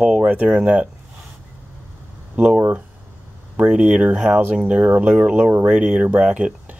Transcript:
Hole right there in that lower radiator housing there, or lower radiator bracket.